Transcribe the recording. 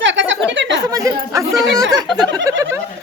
कसं म्हणजे असं.